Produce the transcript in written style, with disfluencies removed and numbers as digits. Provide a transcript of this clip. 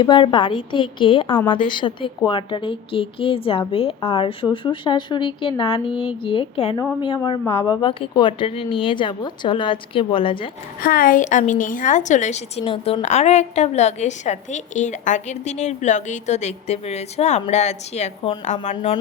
এবার বাড়ি থেকে আমাদের সাথে কোয়ার্টারে কে কে যাবে আর শ্বশুর শাশুড়িকে না নিয়ে গিয়ে কেন আমি আমার মা বাবাকে কোয়ার্টারে নিয়ে যাব, চলো আজকে বলা যায়। হাই, আমি নেহা, চলে এসেছি নতুন আরও একটা ব্লগের সাথে। এর আগের দিনের ব্লগেই তো দেখতে পেরেছো আমরা আছি এখন আমার।